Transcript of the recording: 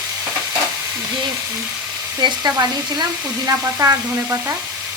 যে পেস্টটা বানিয়েছিলাম পুদিনা পাতা আর ধনে পাতা।